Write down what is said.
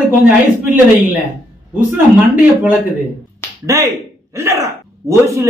கொஞ்சம் ஹை ஸ்பீட்ல வைங்களேன், உசுர மண்டைய பொளக்குது. டேய் என்னடா ஓசில.